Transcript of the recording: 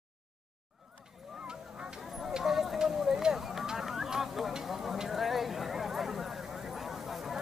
¿Qué tal estuvo en bulerías?